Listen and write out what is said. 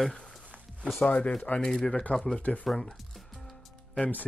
Decided I needed a couple of different MC